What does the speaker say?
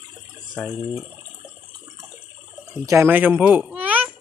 ไซส์นี้ สนใจไหมชมพู่